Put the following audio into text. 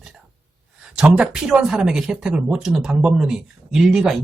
정작 필요한 사람에게 혜택을 못 주는 방법론이 일리가.